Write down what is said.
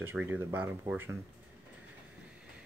Just redo the bottom portion.